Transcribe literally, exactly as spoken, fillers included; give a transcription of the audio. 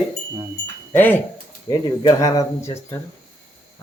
ఏ ఏంటి విగ్రహారాధన చేస్తారు?